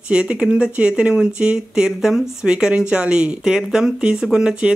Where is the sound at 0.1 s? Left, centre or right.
Centre.